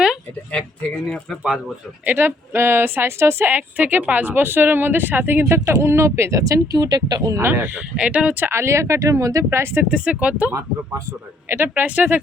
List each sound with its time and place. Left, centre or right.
2.0 s a woman's voice: right
3.5 s a woman's voice: right
5.5 s speech: right
6.7 s speech: right
7.3 s speech: right
9.9 s speech: centre
11.4 s a woman's voice: right
11.7 s a woman's voice: centre